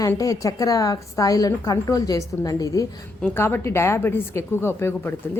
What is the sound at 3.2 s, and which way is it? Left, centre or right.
A woman's voice, left.